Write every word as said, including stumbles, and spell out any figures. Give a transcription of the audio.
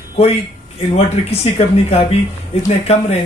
कोई इन्वर्टर किसी कंपनी का भी इतने कम रेंज।